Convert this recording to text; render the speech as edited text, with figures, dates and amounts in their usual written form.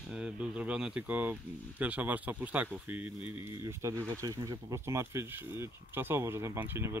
Był zrobiony tylko pierwsza warstwa pusztaków i już wtedy zaczęliśmy się po prostu martwić czasowo, że ten pan się nie